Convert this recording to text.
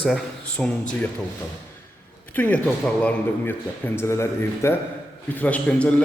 Isə sonuncu yataq otağı. Bütün yataq otaqlarında ümumiyyətlə pəncərələr evdə, vitraj pəncərələr.